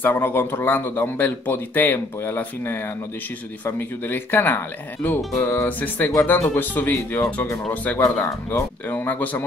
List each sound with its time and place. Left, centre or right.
0.0 s a man's voice: left